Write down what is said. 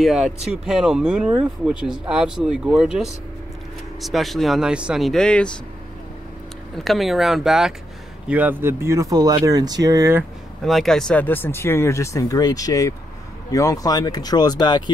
The two-panel moonroof, which is absolutely gorgeous, especially on nice sunny days. And coming around back, you have the beautiful leather interior. And like I said, this interior is just in great shape. Your own climate control is back here.